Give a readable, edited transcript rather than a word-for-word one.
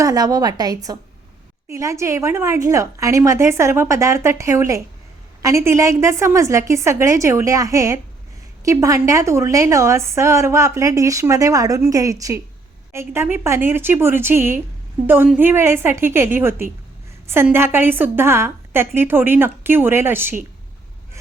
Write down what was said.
घालावं वाटायचं. तिला जेवण वाढलं आणि मध्ये सर्व पदार्थ ठेवले आणि तिला एकदा समजलं की सगळे जेवले आहेत की भांड्यात उरलेलं सर्व आपल्या डिशमध्ये वाढून घ्यायची. एकदा मी पनीरची बुर्जी दोन्ही वेळेसाठी केली होती. संध्याकाळीसुद्धा त्यातली थोडी नक्की उरेल अशी.